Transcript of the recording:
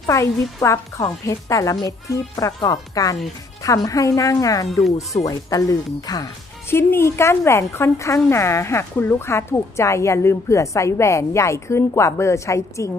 ไฟวิบวับของเพชรแต่ละเม็ดที่ประกอบกันทำให้หน้างานดูสวยตะลึงค่ะ ชิ้นนี้ก้านแหวนค่อนข้างหนา หากคุณลูกค้าถูกใจอย่าลืมเผื่อไซส์แหวนใหญ่ขึ้นกว่าเบอร์ใช้จริง